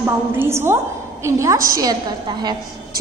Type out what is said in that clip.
Boundaries वो India share करता है।